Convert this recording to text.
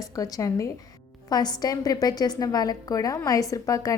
చేసుకోవచ్చండి. First time prepare చేసిన వాళ్ళకి కూడా మైసూర్ పాక్.